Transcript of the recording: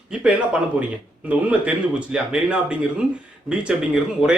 இப்போ என்ன பண்ண போறீங்க? இந்த உண்மை தெரிஞ்சு போச்சு இல்லையா? மெரினா அப்படிங்கிறதும் பீச் அப்படிங்கிறதும் ஒரே